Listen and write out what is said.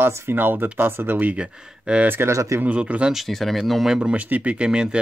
Fase final da Taça da Liga. Se calhar já teve nos outros anos, sinceramente não me lembro, mas tipicamente.